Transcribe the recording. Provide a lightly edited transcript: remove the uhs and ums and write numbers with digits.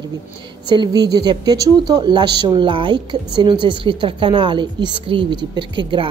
Se il video ti è piaciuto lascia un like, se non sei iscritto al canale iscriviti perché è gratis.